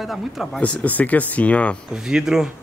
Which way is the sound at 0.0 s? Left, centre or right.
Centre.